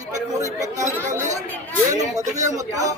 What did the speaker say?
23, 24ರಲ್ಲಿ ಏನು ಮದುವೆ ಮತ್ತು.